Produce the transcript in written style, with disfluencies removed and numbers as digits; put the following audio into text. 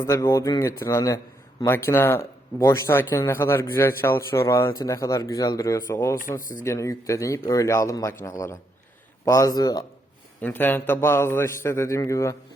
Bir odun getirin. Hani makina boştayken ne kadar güzel çalışıyor, aleti ne kadar güzel duruyorsa olsun, siz gene yüklenip öyle alın makinaları. Bazı internette bazı işte dediğim gibi.